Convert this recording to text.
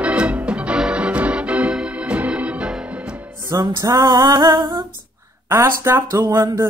Sometimes I stop to wonder.